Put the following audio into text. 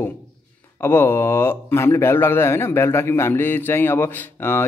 अब हामीले भ्यालु राख्दा, होइन, भ्यालु राख्यौँ हामीले चाहिँ अब।